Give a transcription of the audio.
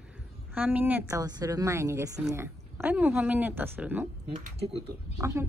ファーミネーターをする前にですね。あれ、もうファーミネーターするの？うん、結構やった。あ、本